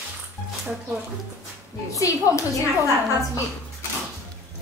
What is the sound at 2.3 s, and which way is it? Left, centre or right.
Speech, left.